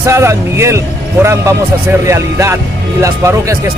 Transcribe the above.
Miguel Morán vamos a hacer realidad y las parroquias que